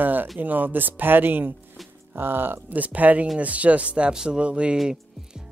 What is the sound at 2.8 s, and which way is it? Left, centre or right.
Speech, right.